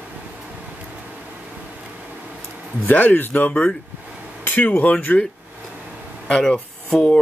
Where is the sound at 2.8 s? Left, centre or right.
Left.